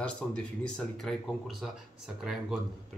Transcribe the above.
Definisali kraj konkursa sa krajem godine.